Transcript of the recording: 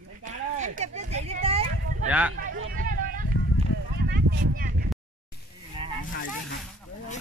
Em chụp cho chị đi tới. Dạ.